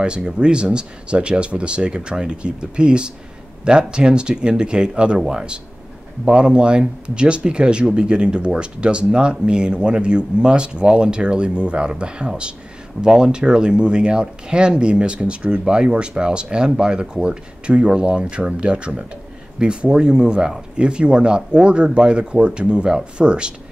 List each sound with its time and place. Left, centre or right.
0.0 s speech: right